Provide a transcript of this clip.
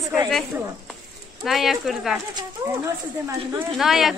चाहिँ नयाँ कुर्ता, नयाँ।